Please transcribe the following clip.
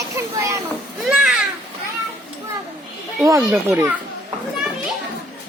ও আসবে পরে।